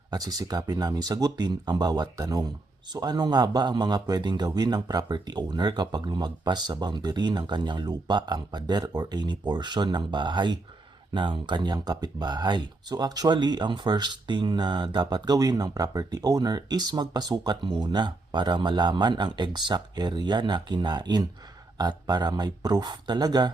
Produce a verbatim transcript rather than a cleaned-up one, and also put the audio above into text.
At sisikapin namin sagutin ang bawat tanong. So ano nga ba ang mga pwedeng gawin ng property owner kapag lumagpas sa boundary ng kanyang lupa ang pader or any portion ng bahay ng kanyang kapitbahay? So actually, ang first thing na dapat gawin ng property owner is magpasukat muna para malaman ang exact area na kinain at para may proof talaga.